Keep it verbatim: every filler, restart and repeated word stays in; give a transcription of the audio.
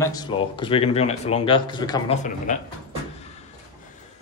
Next floor, because we're going to be on it for longer, because we're coming off in a minute.